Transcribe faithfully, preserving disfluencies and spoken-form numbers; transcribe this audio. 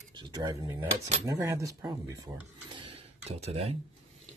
which is driving me nuts. I've never had this problem before till today.